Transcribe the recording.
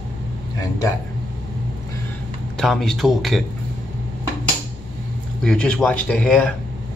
And that. Tommy's Toolkit. Will you just watch the hair?